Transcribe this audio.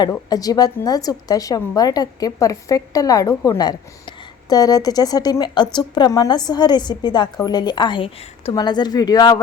लाडू अजिबात न चुकता 100% परफेक्ट लाडू होणार. तर त्याच्यासाठी मी अचूक प्रमाणासह रेसिपी दाखवलेली आहे. तुम्हाला जर व्हिडिओ आवड